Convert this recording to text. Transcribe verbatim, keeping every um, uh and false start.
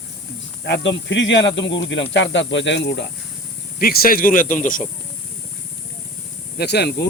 একদম ফ্রিজিয়ান একদম গরু দিলাম, চার দাঁত বয়স। দেখেন গরুটা বিগ সাইজ গরু একদম দর্শক, দেখছেন গরু।